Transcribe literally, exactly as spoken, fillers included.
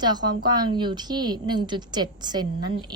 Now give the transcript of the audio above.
จากความกว้างอยู่ที่ หนึ่งจุดเจ็ด เซนนั่นเอง